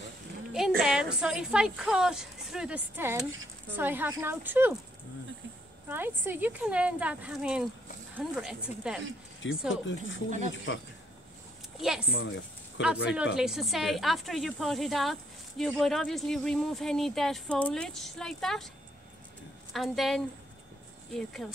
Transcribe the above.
In them, so if I cut through the stem, so I have now two, right? So you can end up having hundreds of them. Do you cut the foliage back? Yes, Monica? Cut it right absolutely. back. So say after you pot it up, you would obviously remove any dead foliage like that, and then you can